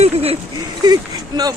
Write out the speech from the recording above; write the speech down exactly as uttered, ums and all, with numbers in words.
No.